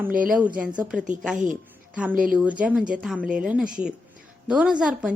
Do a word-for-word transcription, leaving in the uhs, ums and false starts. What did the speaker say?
थांबलेल्या ऊर्जांचं प्रतीक आहे. थांबलेली ऊर्जा म्हणजे थांबलेलं नशीब. दोन हजार.